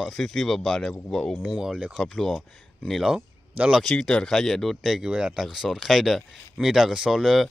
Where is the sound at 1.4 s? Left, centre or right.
Centre.